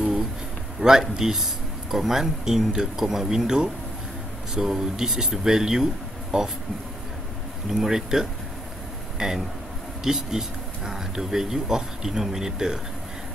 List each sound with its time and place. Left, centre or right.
0.7 s speech: centre
7.8 s speech: centre